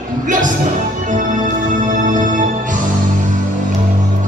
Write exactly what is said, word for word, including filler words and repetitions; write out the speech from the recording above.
Lester.